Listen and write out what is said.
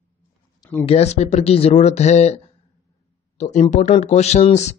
Gas paper की ज़रूरत है। तो इम्पोर्टेंट क्वेश्चंस।